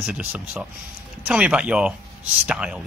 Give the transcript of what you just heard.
Of some sort. Tell me about your style.